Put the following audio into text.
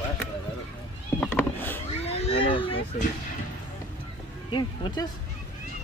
Flashlight, I don't know. I know, let's see. Here, what's this?